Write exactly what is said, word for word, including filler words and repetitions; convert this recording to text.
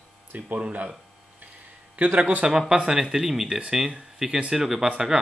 ¿Sí? Por un lado. ¿Qué otra cosa más pasa en este límite? ¿Sí? Fíjense lo que pasa acá.